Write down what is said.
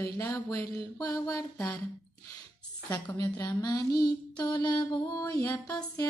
Y la vuelvo a guardar. Saco mi otra manito, la voy a pasear.